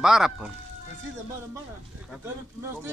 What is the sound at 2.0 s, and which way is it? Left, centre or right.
Speech, centre.